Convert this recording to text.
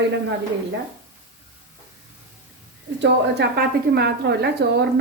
ഓയിലൊന്നും അധികമില്ല. ചപ്പാത്തിക്ക് മാത്രമല്ല, ചോറിന്.